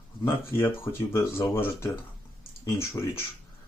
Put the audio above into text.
Однак я б хотів би зауважити іншу річ.